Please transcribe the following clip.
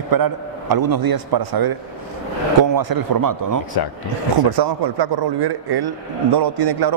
Esperar algunos días para saber cómo va a ser el formato, ¿no? Exacto. Conversamos con el flaco Raúl Oliver, él no lo tiene claro.